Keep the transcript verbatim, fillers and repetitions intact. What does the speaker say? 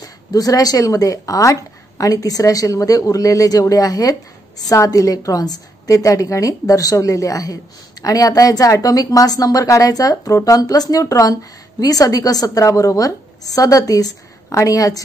दुसऱ्या शेलमध्ये आठ आणि तिसऱ्या शेलमध्ये उरलेले जेवढे आहेत सात इलेक्ट्रॉन्स, ते त्या ठिकाणी दर्शवलेले आहेत. आणि आता याचा atomic mass number काढायचा, proton plus neutron, वीस अधिक सतरा बरोबर सदतीस आणि ह्याची.